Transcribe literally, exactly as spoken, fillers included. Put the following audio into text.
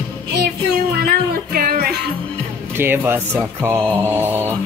If you wanna look around, Give us a call.